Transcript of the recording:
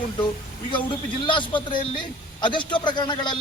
ಉಂಟು. ಈಗ ಉಡುಪಿ ಜಿಲ್ಲಾಸ್ಪತ್ರೆಯಲ್ಲಿ ಅದೆಷ್ಟೋ ಪ್ರಕರಣಗಳಲ್ಲಿ.